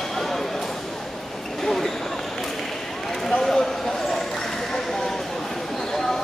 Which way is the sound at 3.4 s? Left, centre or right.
Centre.